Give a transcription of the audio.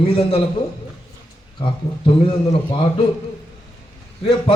900కు కాకు 900 పాటు రేపు.